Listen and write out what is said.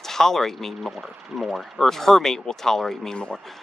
tolerate me more, or if her mate will tolerate me more.